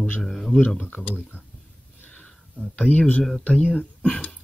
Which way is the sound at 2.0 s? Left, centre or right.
Left.